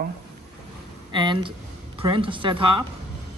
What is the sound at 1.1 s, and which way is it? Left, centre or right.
Speech, centre.